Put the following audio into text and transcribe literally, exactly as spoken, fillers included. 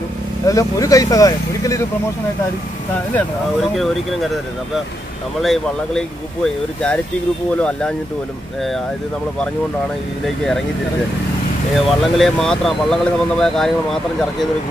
അതെല്ലാം ഒരു കൈ സഹായം, ഒരിക്കലും ഇത് പ്രൊമോഷനായിട്ട് ആരും അല്ലേ? ഒരിക്കലും ഒരിക്കലും കരുതരുത്. അപ്പോൾ നമ്മളെ ഈ വള്ളംകളി ഗ്രൂപ്പ് ഒരു ചാരിറ്റി ഗ്രൂപ്പ് പോലും അല്ലാഞ്ഞിട്ട് പോലും ഇത് നമ്മൾ പറഞ്ഞുകൊണ്ടാണ് ഇതിലേക്ക് ഇറങ്ങി തിരിച്ചത്. വള്ളംകളിയെ മാത്രം, വള്ളംകളി സംബന്ധമായ കാര്യങ്ങൾ മാത്രം ചർച്ച ചെയ്യുന്നൊരു.